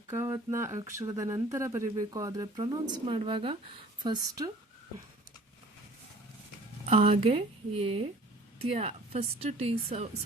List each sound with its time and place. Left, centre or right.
0.1 s speech: centre
6.8 s a woman's voice: right